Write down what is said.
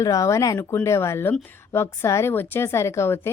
రావని అనుకునే వాళ్ళు. ఒకసారి వచ్చేసరికి అయితే.